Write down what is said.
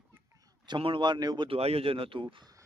જમણવાર ને એવું બધું આયોજન હતું.